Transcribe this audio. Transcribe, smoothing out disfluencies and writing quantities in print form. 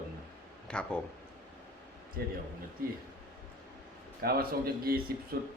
ครับผม เที่ยเดียวพุ่นน่ะติ กะว่าส่งจัก 20 ชุด